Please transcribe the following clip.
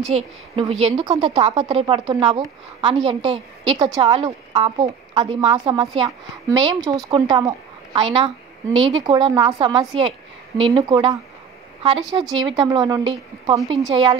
నువ్వు ఎందుకంత తాపత్రయపడుతున్నావు అని అంటే, ఇక చాలు ఆపు, అది మా సమస్య, మేం చూసుకుంటాము. అయినా నీది కూడా నా సమస్యే, నిన్ను కూడా హర్ష జీవితంలో నుండి పంపించేయాలి.